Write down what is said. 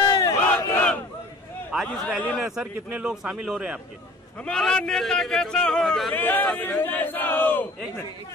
आज इस रैली में सर कितने लोग शामिल हो रहे हैं आपके? हमारा नेता कैसा हो? एक मिनट।